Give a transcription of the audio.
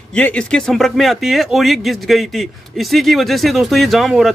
ये इसके संपर्क में आती है और ये घिस गई थी। इसी की वजह से दोस्तों ये जाम हो रहा।